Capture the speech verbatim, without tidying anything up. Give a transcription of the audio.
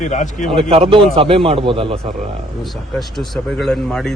ಅಂದ್ರೆ ಕರೆದು ಒಂದು ಸಭೆ ಮಾಡ್ಬೋದಲ್ವಾ ಸರ್? ಸಾಕಷ್ಟು ಸಭೆಗಳನ್ನು ಮಾಡಿ.